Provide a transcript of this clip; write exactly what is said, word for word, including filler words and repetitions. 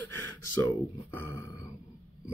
So, uh,